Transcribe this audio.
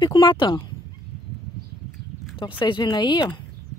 Picumatã. Então vocês vendo aí, ó.